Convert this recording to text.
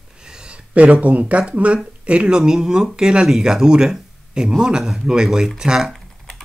Pero concatMap es lo mismo que la ligadura en mónadas. Luego está.